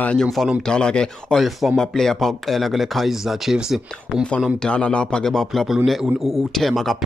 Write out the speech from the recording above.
Umfana omdala ke oyi-former player phaa kuqela ke le Kaizer Chiefs, umfana omdala lapha ke baphulaphula uthe.